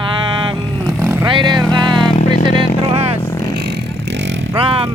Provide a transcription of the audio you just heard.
Ang rider ng President Roxas from